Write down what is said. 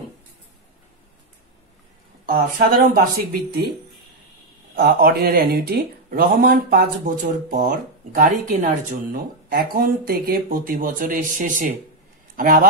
সাধারণ বার্ষিক বৃত্তি, অর্ডিনারি অ্যানুইটি। রহমান 5 বছর পর গাড়ি কেনার জন্য এখন থেকে প্রতি বছরের শেষে, আমি আবার।